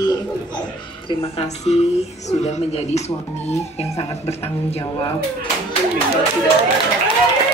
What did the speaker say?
Terima kasih sudah menjadi suami yang sangat bertanggung jawab. Sudah.